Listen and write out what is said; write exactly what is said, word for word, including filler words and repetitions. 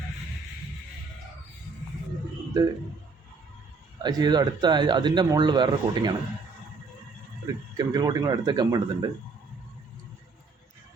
ഇത് അത് ചെയ്ത് അടുത്ത അതിന്റെ മുകളിൽ വേറൊരു കോട്ടിങ്ങാണ്, ഒരു കെമിക്കൽ കോട്ടിങ് അടുത്ത ഗം ഇടുന്നുണ്ട്.